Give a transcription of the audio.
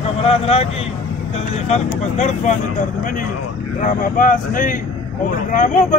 حکمران راکړي چې د خلکو په درد باندې دردمني، ډرامه باز نه او د ډرامو.